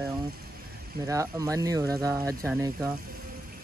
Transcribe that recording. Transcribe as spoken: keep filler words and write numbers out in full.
आया हूँ। मेरा मन नहीं हो रहा था आज जाने का।